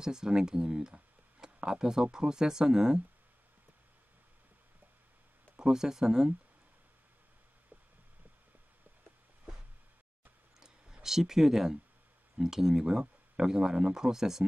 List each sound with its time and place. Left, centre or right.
0.0 s speech: centre
5.6 s speech: centre
10.6 s clicking: centre
12.4 s speech: centre